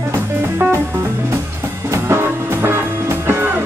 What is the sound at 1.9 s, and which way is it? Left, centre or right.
Music, right.